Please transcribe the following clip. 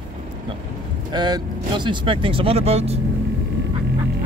No. And just inspecting some other boat.